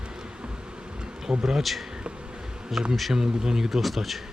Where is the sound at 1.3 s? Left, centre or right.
Right.